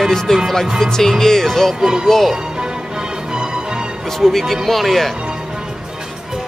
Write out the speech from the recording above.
This thing for like 15 years, off on the wall. That's where we get money at.